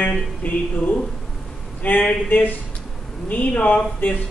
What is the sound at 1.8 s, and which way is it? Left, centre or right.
Speech, left.